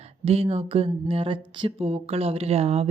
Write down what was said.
ദേ നോക്ക്, നിറച്ച് പൂക്കൾ അവർ രാവിലെ.